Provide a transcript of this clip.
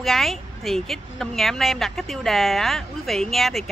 Gái. Thì cái ngày hôm nay em đặt cái tiêu đề á, quý vị nghe thì.